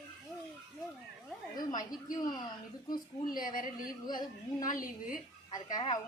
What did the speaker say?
அதுவும் மகிக்கும் இதுக்கும் ஸ்கூலில் வேற லீவு, அது 3 நாள் லீவு. அதுக்காக அவங்க.